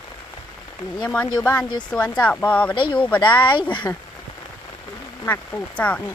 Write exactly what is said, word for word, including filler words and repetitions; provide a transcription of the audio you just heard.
นี่ยายมอนอยู่บ้านอยู่สวนเจ้าบ่บ่ได้อยู่บ่ได้ มักปลูกเจ้านี่